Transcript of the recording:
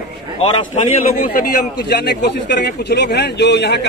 और स्थानीय लोगों से भी हम कुछ जानने की कोशिश करेंगे। कुछ लोग हैं जो यहाँ के।